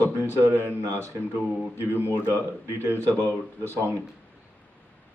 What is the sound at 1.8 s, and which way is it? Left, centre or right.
Speech, right.